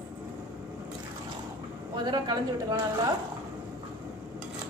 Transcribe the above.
ஒரு தடவை கலந்து விட்டுக்கலாம் நல்லா.